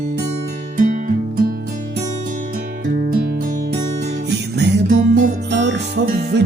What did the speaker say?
І небо, мов арфа.